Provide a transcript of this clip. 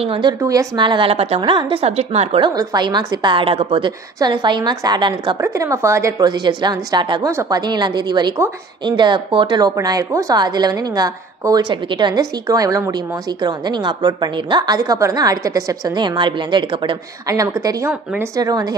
நீங்கள் வந்து ஒரு 2 இயர்ஸ் மேலே வேலை பார்த்தவங்கன்னா அந்த சப்ஜெக்ட் மார்க்கோட உங்களுக்கு 5 மார்க்ஸ் இப்போ ஆட் ஆக போகுது. ஸோ அந்த 5 மார்க்ஸ் ஆட் ஆனதுக்கப்புறம் திரும்ப ஃபர்தர் ப்ரொசீஜர்ஸ்லாம் வந்து ஸ்டார்ட் ஆகும். ஸோ 17ஆம் தேதி வரைக்கும் இந்த போர்ட்டல் ஓப்பன் ஆயிருக்கும். ஸோ அதில் வந்து நீங்கள் கோவிட் சர்டிஃபிகேட்டை வந்து சீக்கிரம் எவ்வளோ முடியுமோ சீக்கிரம் வந்து நீங்கள் அப்லோட் பண்ணிடுங்க. அதுக்கப்புறம் தான் அடுத்தடுத்த ஸ்டெப்ஸ் வந்து எம்ஆர்பிலேருந்து எடுக்கப்படும். அண்ட் நமக்கு தெரியும் மினிஸ்டரும் வந்து